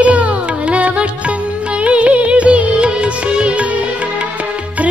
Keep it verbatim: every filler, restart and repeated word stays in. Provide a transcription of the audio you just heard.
കുളിരാലവട്ടങ്ങൾ വീശി.